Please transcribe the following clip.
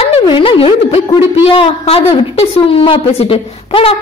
தண்ணி வேணும்னா எழுந்து போய் குடிப்பியா? அதை விட்டுட்டு சும்மா பேசிட்டு போடா.